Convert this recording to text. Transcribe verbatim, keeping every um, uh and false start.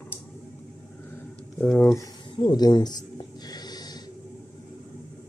Е, ну, один.